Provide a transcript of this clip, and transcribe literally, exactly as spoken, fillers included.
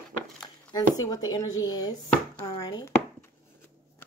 and see what the energy is. Alrighty.